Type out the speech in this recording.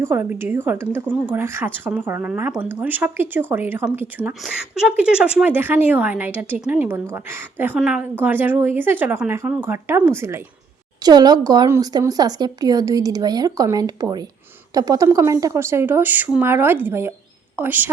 করো, ভিডিও করো, তুমি তো কোনো ঘরের কাজকর্ম করো না। না বন্ধুগণ, সব কিছু করে, এরকম কিছু না। তো সব কিছু সবসময় দেখানিও হয় না, এটা ঠিক না নি বন্ধুগণ? তো এখন ঘর ঝাড়ু হয়ে গেছে, চলো এখন এখন ঘরটা মুছিলাই। চলো ঘর মুছতে মুছতে আজকে প্রিয় দুই দিদিভাইয়ের কমেন্ট পড়ি। তো প্রথম কমেন্টটা করছে হইল সুমা রয় দিদিভাই।